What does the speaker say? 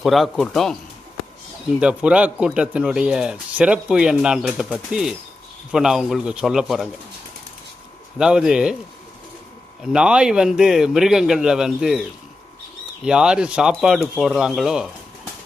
புறா கூட்டம். இந்த புறா கூட்டத்தினுடைய சிறப்பு என்னன்றதை பற்றி இப்போ நான் உங்களுக்கு சொல்ல போகிறேங்க. அதாவது நாய் வந்து மிருகங்களில் வந்து யார் சாப்பாடு போடுறாங்களோ.